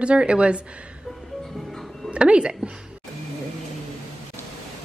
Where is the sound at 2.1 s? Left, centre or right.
Right.